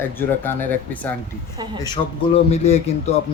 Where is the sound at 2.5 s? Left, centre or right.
Centre.